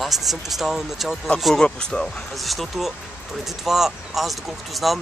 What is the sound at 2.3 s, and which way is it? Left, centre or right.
Speech, centre.